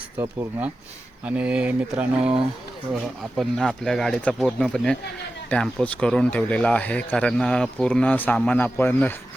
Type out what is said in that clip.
मस्त पूर्ण. आणि मित्रांनो, आपण आपल्या गाडीचा पूर्णपणे टॅम्पोच करून ठेवलेला आहे, कारण पूर्ण सामान आपण.